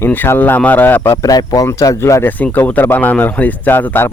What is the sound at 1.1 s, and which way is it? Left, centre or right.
Speech, left.